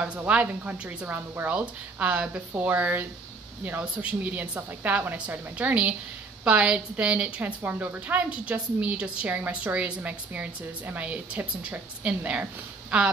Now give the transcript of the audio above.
I was alive in countries around the world before, you know, social media and stuff like that when I started my journey. But then it transformed over time to just me just sharing my stories and my experiences and my tips and tricks in there.